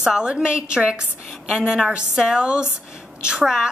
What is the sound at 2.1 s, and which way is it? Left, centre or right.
Speech, centre.